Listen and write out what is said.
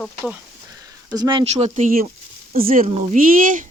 Тобто зменшувати їм зернові.